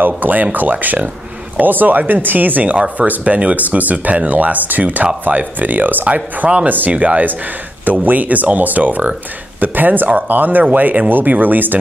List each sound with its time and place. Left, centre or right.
0.0 s speech: right
7.8 s speech: right